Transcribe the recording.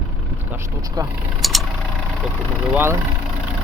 Така штучка. Тут помалювали.